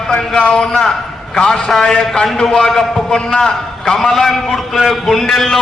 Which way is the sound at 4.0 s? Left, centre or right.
Centre.